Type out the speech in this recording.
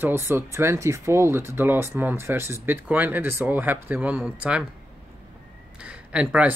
Also 20-folded the last month versus Bitcoin, and this all happened in 1 month time. And price